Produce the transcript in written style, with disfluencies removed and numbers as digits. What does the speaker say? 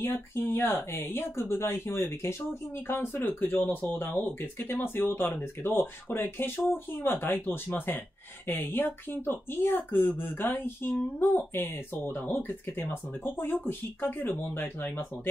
医薬品や、医薬部外品及び化粧品に関する苦情の相談を受け付けてますよとあるんですけど、これ化粧品は該当しません。医薬品と医薬部外品の、相談を受け付けていますので、ここよく引っ掛ける問題となりますので、